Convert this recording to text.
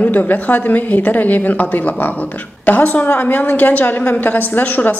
Dövlət xadimi Heydər Əliyevin adı ilə bağlıdır. Daha sonra AMİA-nın Gənc Alim və Mütəxəssislər Şurası.